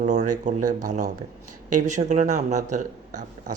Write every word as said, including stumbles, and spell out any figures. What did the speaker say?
লড়াই করলে ভালো হবে। এই বিষয়গুলো না আমাদের।